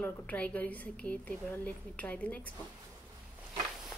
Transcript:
कलरको ट्राई गरिसकेँ, त्यही भएर let me try the next one.